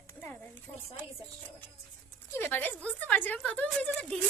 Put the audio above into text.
দাঁড়া, দাঁড়া। কি ব্যাপার গাইস, বুঝতে পারছি না। প্রথমে ভেবেছিলাম ডেরি।